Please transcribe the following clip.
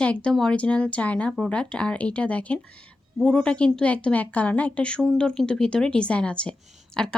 একদম original China product. আর এটা দেখেন পুরোটা কিন্তু একদম এক কালার না, একটা সুন্দর কিন্তু ভিতরে ডিজাইন আছে। আর।